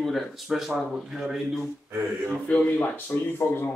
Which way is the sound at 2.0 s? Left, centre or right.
Right.